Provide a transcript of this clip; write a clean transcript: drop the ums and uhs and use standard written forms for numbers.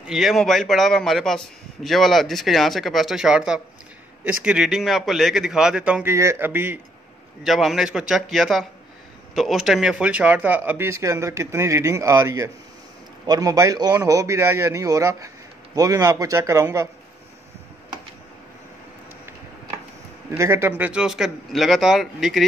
ये मोबाइल पड़ा हुआ है हमारे पास, ये वाला जिसके यहाँ से कैपेसिटर शार्ट था। इसकी रीडिंग मैं आपको लेके दिखा देता हूँ कि ये अभी जब हमने इसको चेक किया था तो उस टाइम ये फुल शार्ट था, अभी इसके अंदर कितनी रीडिंग आ रही है और मोबाइल ऑन हो भी रहा है या नहीं हो रहा वो भी मैं आपको चेक कराऊंगा। ये देखें टेम्परेचर उसका लगातार डिक्रीज।